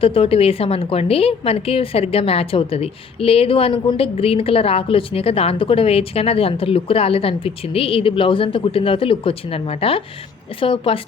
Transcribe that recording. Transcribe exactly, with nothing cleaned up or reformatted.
తోటి వేసామనుకోండి, మనకి సరిగ్గా మ్యాచ్ అవుతుంది. లేదు అనుకుంటే గ్రీన్ కలర్ ఆకులు వచ్చినాయి కదా, దాంతో కూడా వేయచ్చు, కానీ అది అంత లుక్ రాలేదు అనిపించింది. ఇది బ్లౌజ్ అంతా కుట్టిన తర్వాత లుక్ వచ్చిందనమాట. So first.